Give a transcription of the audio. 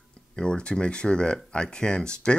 In order to make sure that I can stay